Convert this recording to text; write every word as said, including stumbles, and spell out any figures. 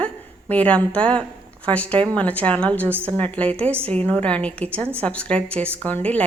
మీరంతా first time మన channel చూస్తున్నట్లయితే శ్రీను రాణి కిచెన్ సబ్స్క్రైబ్ చేసుకోండి.